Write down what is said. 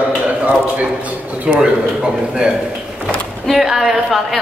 Outfit tutorial kommit ner. Nu är vi i alla fall.